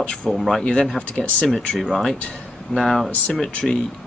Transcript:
Archform right, you then have to get symmetry right. Now symmetry